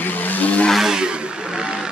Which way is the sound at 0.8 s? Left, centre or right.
Centre.